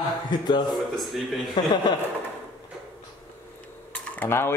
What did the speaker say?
It does. With the sleeping. And now.